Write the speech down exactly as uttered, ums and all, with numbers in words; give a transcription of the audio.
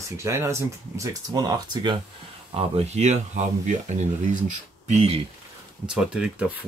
Bisschen kleiner als im sechshundertzweiundachtziger, aber hier haben wir einen riesen Spiegel. Und zwar direkt davor.